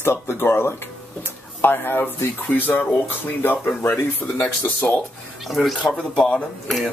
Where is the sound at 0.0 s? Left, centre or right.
Left.